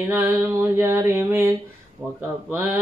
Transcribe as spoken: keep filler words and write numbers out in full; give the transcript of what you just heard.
المجرمين. وكفى.